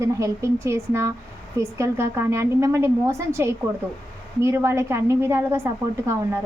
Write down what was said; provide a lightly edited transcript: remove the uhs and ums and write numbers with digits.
ఏదైనా హెల్పింగ్ చేసినా ఫిజికల్గా కానీ అన్ని మిమ్మల్ని మోసం చేయకూడదు. మీరు వాళ్ళకి అన్ని విధాలుగా సపోర్ట్గా ఉన్నారు.